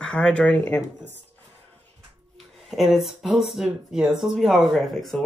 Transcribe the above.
Hydrating Amethyst. And it's supposed to, yeah, it's supposed to be holographic. So